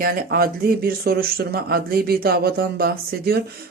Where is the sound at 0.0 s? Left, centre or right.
Right.